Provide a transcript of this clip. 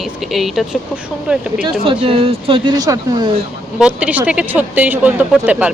এইটা হচ্ছে খুব সুন্দর একটা প্রিন্টের মধ্যে। 36। 32 থেকে 36 পর্যন্ত পড়তে পারবে।